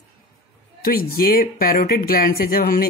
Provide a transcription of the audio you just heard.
तो ये parotid gland से जब हमने